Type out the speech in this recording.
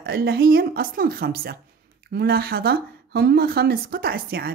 اللي هي أصلا 5. ملاحظة، هم 5 قطع استيعاب.